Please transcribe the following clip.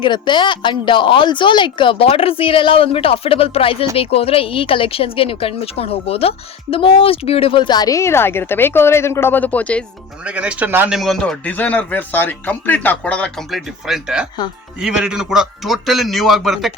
ಇರುತ್ತೆ. And also like border ಸೀರೆ ಎಲ್ಲ ಬಂದ್ಬಿಟ್ಟು ಅಫೋರ್ಡಬಲ್ ಪ್ರೈಸಲ್ಲಿ ಬೇಕು ಅಂದ್ರೆ ಈ ಕಲೆಕ್ಷನ್ಸ್ಗೆ ನೀವು ಕಣ್ಣು ಮುಚ್ಕೊಂಡು ಹೋಗ್ಬೋದು. The most beautiful sari ಇದಾಗಿರುತ್ತೆ. ಬೇಕು ಅಂದ್ರೆ ಇದನ್ನ ಕೂಡ ಬಂದು ಪರ್ಚೇಸ್. ನೋಡಿ, ನೆಕ್ಸ್ಟ್ ನಾನು ನಿಮ್ಗೊಂದು designer wear sorry complete ನಾ ಕೊಡೋದ್ರ ಕಂಪ್ಲೀಟ್ ಡಿಫ್ರೆಂಟ್. ಈ ವೆರೈಟಿನೂ ಕೂಡ ಟೋಟಲಿ ನ್ಯೂ ಆಗಿ ಬರುತ್ತೆ.